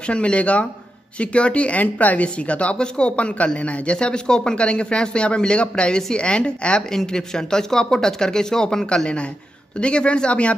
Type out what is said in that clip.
Option मिलेगा security and privacy का, तो आपको इसको ओपन कर लेना है। जैसे आप इसको ओपन करेंगे फ्रेंड्स तो यहाँ पे मिलेगा privacy and app encryption, तो इसको आपको टच करके इसको ओपन कर लेना है। तो देखिए फ्रेंड्स, आप यहाँ